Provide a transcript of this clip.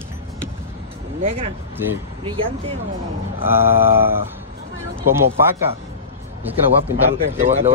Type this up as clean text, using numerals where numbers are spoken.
¿Negra? Sí. ¿Brillante o...? Ah, como opaca. Es que la voy a pintar. Mate, le voy